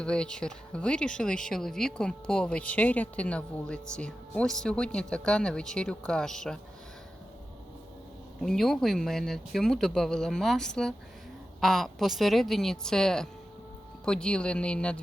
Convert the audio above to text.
Вечір. Вирішили з чоловіком повечеряти на вулиці. Ось сьогодні така на вечерю каша. У нього і в мене. Йому додала масла, а посередині це поділений на